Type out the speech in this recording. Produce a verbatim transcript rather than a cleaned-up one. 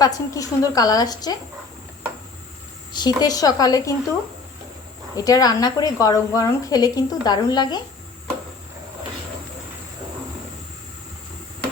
পাচ্ছেন কি সুন্দর কালার আসছে। শীতের সকালে কিন্তু এটা রান্না করে গরম গরম খেলে কিন্তু দারুণ লাগে।